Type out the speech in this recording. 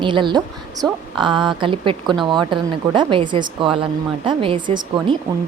నీళ్ళల్లో. సో ఆ కలిపి పెట్టుకున్న వాటర్ని కూడా వేసేసుకోవాలన్నమాట. వేసేసుకొని.